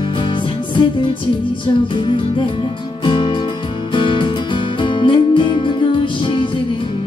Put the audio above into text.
산새들 지저귀는데 내 님은 오시지는.